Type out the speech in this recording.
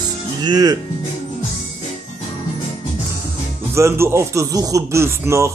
Yeah. Wenn du auf der Suche bist nach